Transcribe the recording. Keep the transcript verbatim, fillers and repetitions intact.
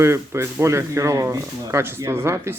То есть более херово качество записи.